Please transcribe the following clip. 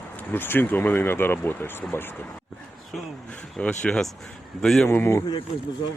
Мужчинка у мене іноді працює, побачите. Що? Ось зараз даємо йому. Якось ножа.